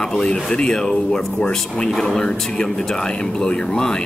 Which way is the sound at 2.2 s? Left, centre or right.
Centre.